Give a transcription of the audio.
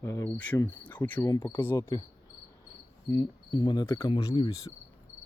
В общем, хочу вам показати. У мене така можливість.